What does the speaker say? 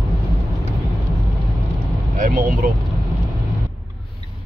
Helemaal onderop.